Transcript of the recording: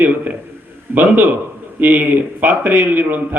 ದೇವತೆ ಬಂದು ಈ ಪಾತ್ರೆಯಲ್ಲಿರುವಂತಹ.